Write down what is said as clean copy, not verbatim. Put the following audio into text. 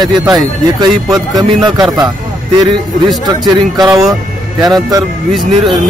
येत आहे. एकही पद कमी न करता ते रिस्ट्रक्चरिंग करावं. त्यानंतर वीज.